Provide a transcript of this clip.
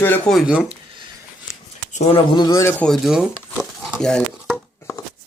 Şöyle koydum. Sonra bunu böyle koydum. Yani.